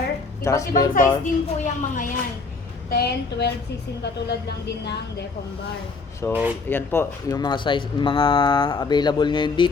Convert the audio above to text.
Iba't ibang size din po yung mga yan. 10, 12, 16, katulad lang din ng Defong bar. So, yan po yung mga size, mga available ngayon dito.